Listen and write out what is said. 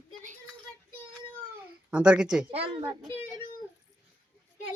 అందరికి ఇచ్చేయి.